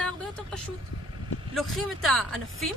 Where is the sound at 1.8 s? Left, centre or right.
Centre.